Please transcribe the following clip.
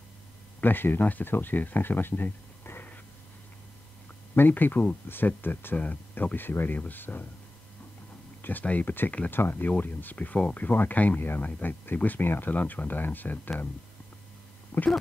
Bless you. Nice to talk to you. Thanks so much indeed. Many people said that LBC Radio was just a particular type, the audience. Before I came here, and they whisked me out to lunch one day and said, would you like